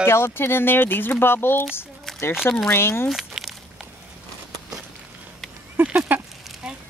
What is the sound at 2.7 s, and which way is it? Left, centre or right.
Speech, left.